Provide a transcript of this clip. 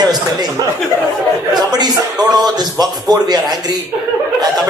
I was telling, somebody said, no, this Waqf board, we are angry. Tamil